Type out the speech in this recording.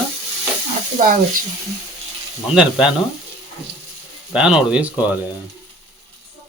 అట్టు బాగా వచ్చింది. మందేనా ప్యాను? ప్యాన్ ఒకటి తీసుకోవాలి.